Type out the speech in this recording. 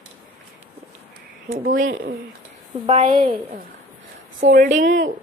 Doing by folding.